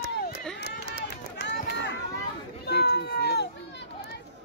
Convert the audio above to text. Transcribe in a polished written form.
13-0.